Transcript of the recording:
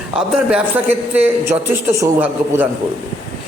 আপনার ব্যবসা ক্ষেত্রে যথেষ্ট সৌভাগ্য প্রদান করবে।